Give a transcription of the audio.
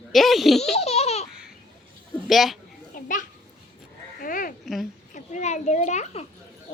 ఏ బే. అబ్బా. అప్పుడు వాళ్ళ దేవుడా.